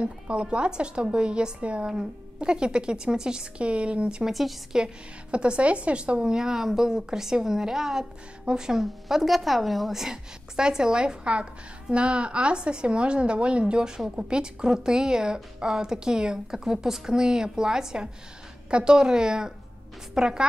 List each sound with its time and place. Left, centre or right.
0.0 s a woman's voice: right
1.9 s a woman's voice: centre
4.3 s a woman's voice: centre
5.3 s a woman's voice: right
6.2 s a woman's voice: centre
8.7 s a woman's voice: centre
10.0 s a woman's voice: centre